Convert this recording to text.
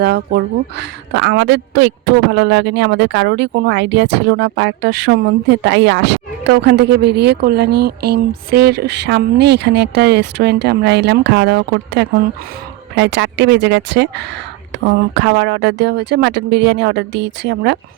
দাওয়া করব। তো আমাদের তো একটুও ভালো লাগেনি, আমাদের কারোরই কোনো আইডিয়া ছিল না পার্কটার সম্বন্ধে, তাই আসা। তো ওখান থেকে বেরিয়ে কল্যাণী এইমসের সামনে এখানে একটা রেস্টুরেন্টে আমরা এলাম খাওয়া দাওয়া করতে। এখন প্রায় 4টে বেজে গেছে। তো খাবার অর্ডার দেওয়া হয়েছে, মাটন বিরিয়ানি অর্ডার দিয়েছি আমরা।